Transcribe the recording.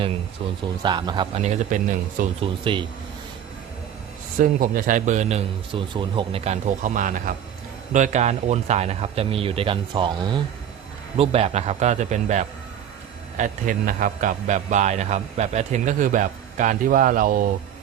1003 นะครับ อันนี้ก็จะเป็น 1004 ซึ่งผมจะใช้เบอร์ 1006 ในการโทรเข้ามานะครับ โดยการโอนสายนะครับจะมีอยู่ด้วยกัน 2 รูปแบบนะครับ ก็จะเป็นแบบ attend นะครับกับแบบ bind นะครับ แบบ attend ก็คือแบบการที่ว่าเรา